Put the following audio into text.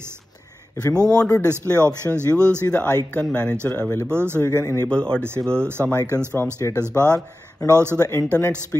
If you move on to display options, you will see the icon manager available, so you can enable or disable some icons from status bar, and also the internet speed.